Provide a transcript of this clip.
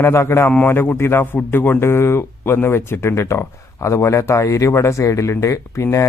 അങ്ങനെ ഇതാക്കണ അമ്മോന്റെ കുട്ടി ഇതാ ഫുഡ് കൊണ്ട് വന്ന് വെച്ചിട്ടുണ്ട് കേട്ടോ. അതുപോലെ തൈര് ഇവിടെ സൈഡിലുണ്ട്. പിന്നെ